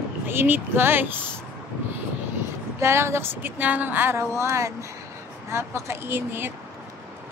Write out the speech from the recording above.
Mainit, guys. Naglalakad ako sa gitna ng arawan. Napakainit.